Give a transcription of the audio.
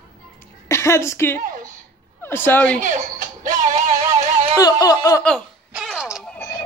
Just kidding. Sorry. Yeah. Oh.